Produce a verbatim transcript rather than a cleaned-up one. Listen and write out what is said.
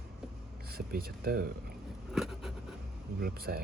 Speed shutter รูรับแสง。